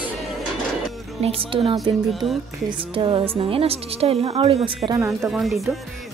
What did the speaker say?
Next ನಾವು ತಿಂದಿದ್ದು twisters. ನನಗೇನು ಅಷ್ಟು ಇಷ್ಟ ಇಲ್ಲ, ಅವಳಿಗೋಸ್ಕರ ನಾನು ತೊಗೊಂಡಿದ್ದು.